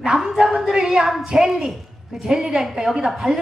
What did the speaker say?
남자분들을 위한 젤리. 그 젤리라니까 여기다 바르.